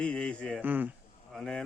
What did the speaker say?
જાય છે. અને.